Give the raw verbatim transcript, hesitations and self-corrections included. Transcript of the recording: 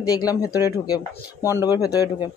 দেখলাম ভেতরে ঢুকে, মণ্ডপের ভেতরে ঢুকে।